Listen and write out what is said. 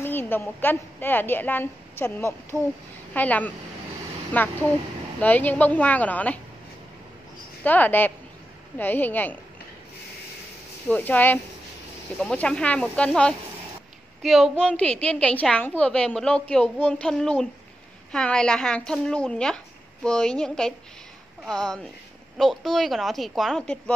000 đồng một cân. Đây là địa lan Trần Mộng Thu hay là Mạc Thu. Đấy, những bông hoa của nó này rất là đẹp. Đấy, hình ảnh gửi cho em. Chỉ có 120 một cân thôi. Kiều vuông thủy tiên cánh trắng vừa về một lô kiều vuông thân lùn. Hàng này là hàng thân lùn nhá. Với những cái độ tươi của nó thì quá là tuyệt vời.